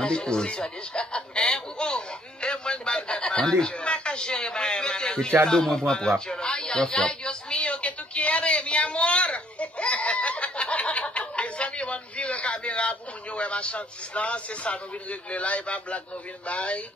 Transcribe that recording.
Tande koz. Tande. Kettia Domon pran frap. Pran frap. Ay, Dios mío, que tú quieres, mi amor? Mezanmi, bann vire kamera pou moun yo wè machandiz lan, se sa nou vin regle la, e pa blag nou vin bay.